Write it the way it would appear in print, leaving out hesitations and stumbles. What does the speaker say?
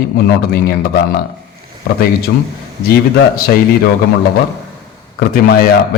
മുന്നോട്ട് നീങ്ങേണ്ടതാണ്. പ്രത്യേകിച്ചും ജീവിത ശൈലി രോഗമുള്ളവർ കൃത്യമായ